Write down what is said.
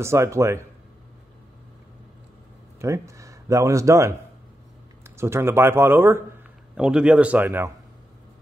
Side play. Okay, that one is done. So turn the bipod over and we'll do the other side now.